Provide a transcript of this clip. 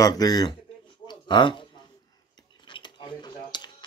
Diggi. Ha?